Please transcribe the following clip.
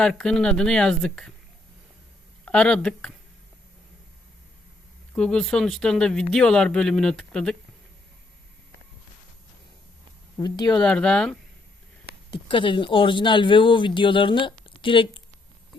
Şarkının adını yazdık. Aradık. Google sonuçlarında videolar bölümüne tıkladık. Videolardan dikkat edin, orijinal Vevo videolarını direkt.